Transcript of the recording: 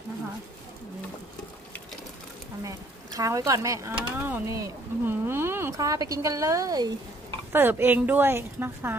นะคะ นี่ เอาแม่ค้างไว้ก่อนแม่ อ้าว นี่ ค่ะไปกินกันเลย เสิร์ฟเองด้วยนะคะ